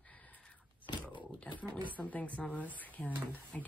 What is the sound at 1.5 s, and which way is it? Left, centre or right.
Speech, left.